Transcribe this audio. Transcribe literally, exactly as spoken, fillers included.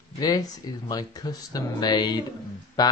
This is my custom made.